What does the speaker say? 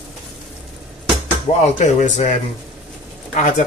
What I'll do is add a